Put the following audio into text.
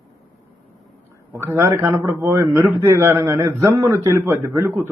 ఒకసారి కనపడిపోయి మెరుపు తీయగానే జమ్మును చెల్లిపోద్ది పెళ్లి కూతురు.